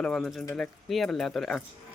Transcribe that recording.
വന്നിട്ടുണ്ടല്ലേ, clear അല്ലാത്തൊരു.